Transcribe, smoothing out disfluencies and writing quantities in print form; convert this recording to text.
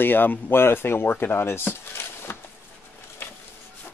One other thing I'm working on is